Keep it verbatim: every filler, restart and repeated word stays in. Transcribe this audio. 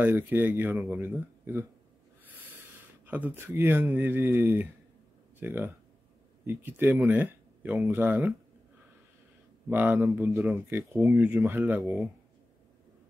이렇게 얘기하는 겁니다. 그래서 하도 특이한 일이 제가 있기 때문에 영상을 많은 분들함께 공유 좀 하려고.